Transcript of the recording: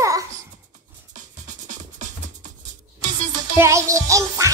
Right inside.